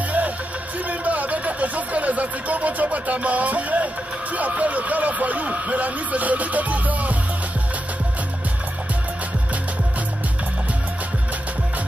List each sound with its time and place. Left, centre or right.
0.8 s speech: right